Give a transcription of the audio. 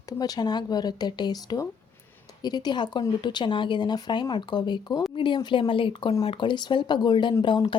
ತುಂಬ ಚೆನ್ನಾಗಿ ಬರುತ್ತೆ ಟೇಸ್ಟು. ಈ ರೀತಿ ಹಾಕ್ಕೊಂಡ್ಬಿಟ್ಟು ಚೆನ್ನಾಗಿ ಇದನ್ನು ಫ್ರೈ ಮಾಡ್ಕೋಬೇಕು. ಮೀಡಿಯಮ್ ಫ್ಲೇಮಲ್ಲೇ ಇಟ್ಕೊಂಡು ಮಾಡ್ಕೊಳ್ಳಿ. ಸ್ವಲ್ಪ ಗೋಲ್ಡನ್ ಬ್ರೌನ್.